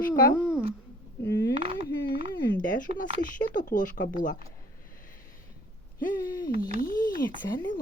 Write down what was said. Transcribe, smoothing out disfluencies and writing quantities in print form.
Угу. Де ж у нас іще тут ложка була? Ні, це не